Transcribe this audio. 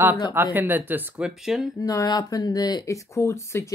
Up in the description? No, up in the... It's called